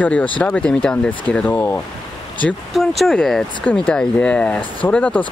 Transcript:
距離を調べてみたんですけれど、10分ちょいで着くみたいで、それだと。